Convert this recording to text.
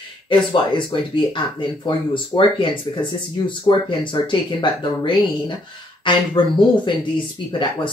Is what is going to be happening for you Scorpions, because this you Scorpions are taking back the reign and removing these people that was